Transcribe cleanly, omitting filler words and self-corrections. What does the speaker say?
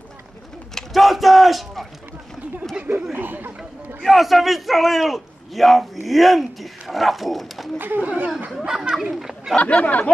Čo chceš? Ja som vystrelil! Ja viem, ty chrapúň! Nemám.